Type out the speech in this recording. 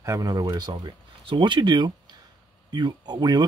have another way of solving it. So what you do, when you look